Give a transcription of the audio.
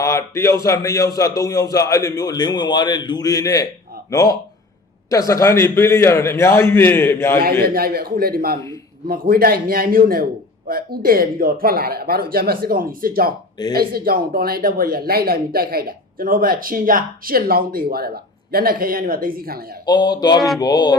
တယောက်စနှစ်ယောက်စသုံးယောက်စအဲ့လိုမျိုးအလင်းဝင်သွားတဲ့လူတွေနဲ့နော်တပ်စခန်းတွေပေးလိုက်ရတယ်နဲ့အများကြီးပဲအများကြီးပဲ အများကြီးပဲအခုလည်းဒီမှာမကွေးတိုင်းမြိုင်မြို့နယ်ကိုဥတည်ပြီးတော့ထွက်လာတယ်အဘတို့အကြမ်းဖက်စစ်ကောင်စီစစ်ကြောင်းအဲ့စစ်ကြောင်းကိုတော်လိုင်းတပ်ဖွဲ့ကြီးလိုက်လိုက်ပြီးတိုက်ခိုက်တာကျွန်တော်တို့ဘက်ချင်းကြားရှစ်လောင်းသေသွားတယ်ဗျလက်နက်ခဲယမ်းတွေပါသိသိခံလိုက်ရတယ် အော်သွားပြီဗော။